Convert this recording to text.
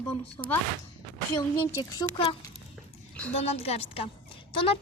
Bonusowa. Przyciągnięcie kciuka do nadgarstka. To na